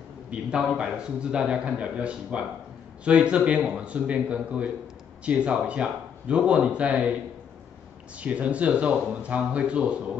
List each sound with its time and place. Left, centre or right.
0.3 s a man's voice: centre
8.2 s a man's voice: centre